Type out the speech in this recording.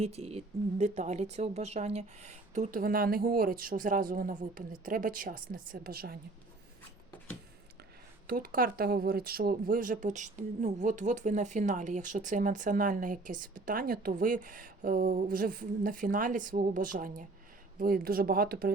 І деталі цього бажання. Тут вона не говорить, що зразу воно виповнить. Треба час на це бажання. Тут карта говорить, що ви вже почти, ну, от ви на фіналі. Якщо це емоціональне якесь питання, то ви вже на фіналі свого бажання. Ви дуже багато.